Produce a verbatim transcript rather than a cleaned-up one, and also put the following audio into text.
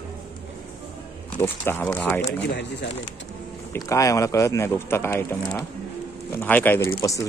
दोफ्ता हा बघा, हा आयटम आहे. बाहेरची चालेल. ते काय आहे मला कळत नाही, दोफ्ता काय आयटम आहे हा, पण हाय काहीतरी पस्तीस.